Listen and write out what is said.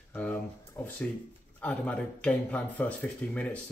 Obviously, Adam had a game plan first 15 minutes.